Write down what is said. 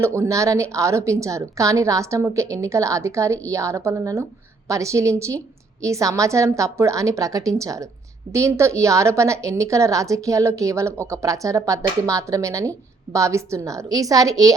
ఉన్నారని ఆరోపించారు. కానీ రాష్ట్ర ముఖ్య ఎన్నికల అధికారి ఈ ఆరోపణలను పరిశీలించి ఈ సమాచారం తప్పుడు అని ప్రకటించారు. దీంతో ఈ ఆరోపణ ఎన్నికల రాజకీయాల్లో కేవలం ఒక ప్రచార పద్ధతి మాత్రమేనని భావిస్తున్నారు. ఈసారి ఏ